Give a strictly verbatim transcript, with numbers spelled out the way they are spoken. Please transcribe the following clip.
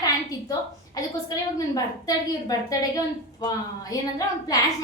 ಕಾಣ್ತಿತ್ತು. ಅದಕ್ಕೋಸ್ಕರ ಇವಾಗ ನನ್ನ ಬರ್ತಡೇಗೆ, ಇವ್ರ ಬರ್ತಡೇಗೆ ಒಂದು ಏನಂದ್ರೆ ಒಂದು ಪ್ಲ್ಯಾನ್.